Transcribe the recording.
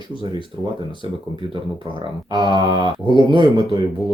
Зареєструвати на себе комп'ютерну програму. А головною метою було